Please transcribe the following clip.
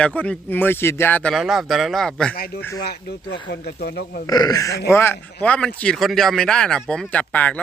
คนมือฉีดยาแต่ละรอบแต่ละรอบ นายดูตัวคนกับตัวนกมัน เพราะว่ามันฉีดคนเดียวไม่ได้นะผมจับปากแล้ว